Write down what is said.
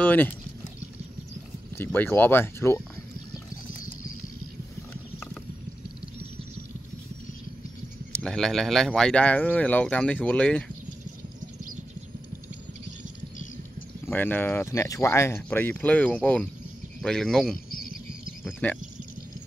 យនេះទី3គ្រាប់ហើយឆ្លក់លេះលេះលេះលេះវាយដែរអើយលោកតាមនេះស្រួលលេងមិនធ្នាក់ឆ្វាក់ឯព្រៃភ្លើបងប្អូនព្រៃល្ងងព្រោះធ្នាក់។